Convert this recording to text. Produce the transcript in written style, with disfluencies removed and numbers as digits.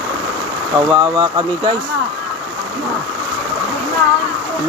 Kawawa kami, guys.